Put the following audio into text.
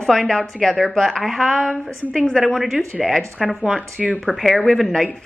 Find out together, but I have some things that I want to do today. I just kind of want to prepare. We have a night